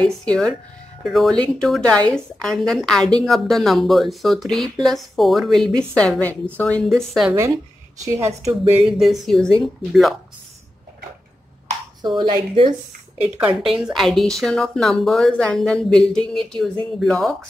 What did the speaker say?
Here, rolling two dice and then adding up the numbers. So 3 plus 4 will be 7. So in this 7, she has to build this using blocks. So like this, it contains addition of numbers and then building it using blocks.